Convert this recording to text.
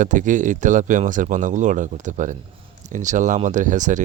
থেকে এই তেলাপিয়া মাছের পোনাগুলো অর্ডার করতে পারেন। ইনশাল্লাহ আমাদের হ্যাচারি।